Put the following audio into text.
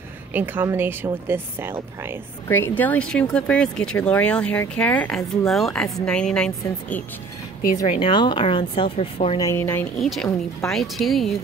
In combination with this sale price. Great Delistream clippers, get your L'Oreal hair care as low as 99 cents each. These right now are on sale for $4.99 each, and when you buy two, you